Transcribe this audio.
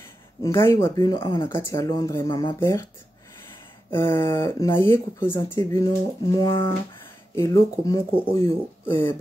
Ngai wa bino awa na kati ya Londres, Mama Berthe. Naye kopresente bino mwa eloko moko oyo.